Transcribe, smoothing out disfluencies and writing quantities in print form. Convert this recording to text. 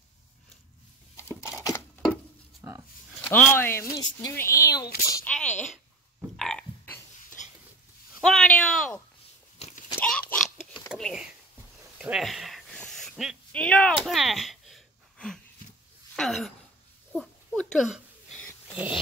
Oh, Mr. L. Mario! Come here. Come here. No! What the?